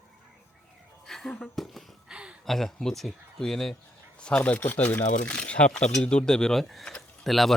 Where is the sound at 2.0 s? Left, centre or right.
Centre.